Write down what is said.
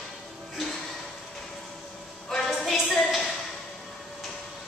Or just pace it.